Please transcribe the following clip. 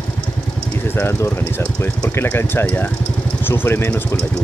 Y se está dando a organizar pues porque la cancha ya sufre menos con la lluvia.